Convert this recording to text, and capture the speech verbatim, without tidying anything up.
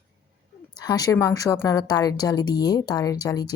হাঁসের মাংস আপনারা তারের জালি দিয়ে, তারের জালি।